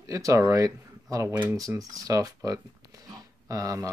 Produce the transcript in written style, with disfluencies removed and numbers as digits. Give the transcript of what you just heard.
It's all right. A lot of wings and stuff, but I'm not.